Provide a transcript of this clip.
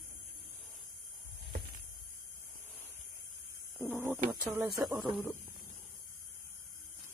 বহুত মচ্ছৰ ওলাইছে সৰু সৰু।